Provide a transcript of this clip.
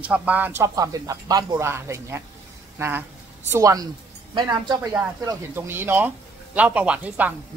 ชอบบ้านชอบความเป็นแบบบ้านโบราณอะไรอย่างเงี้ย นะส่วนแม่น้ำเจ้าพระยาที่เราเห็นตรงนี้เนาะเล่าประวัติให้ฟัง